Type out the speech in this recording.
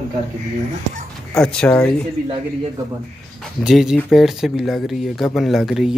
करके दिए ना। अच्छा। से भी लग रही है गबन। जी, पेट से भी लग रही है, गबन लग रही है।